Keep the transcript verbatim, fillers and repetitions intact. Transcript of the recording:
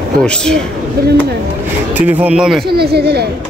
Pochta. Bilinmem. Telefon nomer. Söylediler.